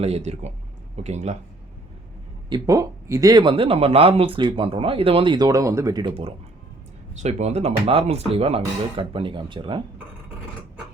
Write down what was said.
ஏற்றிருக்கோம். ஓகேங்களா? இப்போது இதே வந்து நம்ம நார்மல் ஸ்லீவ் பண்ணுறோன்னா இதை வந்து இதோட வந்து வெட்டிட போகிறோம். ஸோ இப்போ வந்து நம்ம நார்மல் ஸ்லீவாக நான் இங்கே கட் பண்ணி காமிச்சிடுறேன்.